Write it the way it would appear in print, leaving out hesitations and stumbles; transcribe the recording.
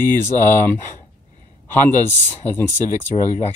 These Hondas, I think Civics are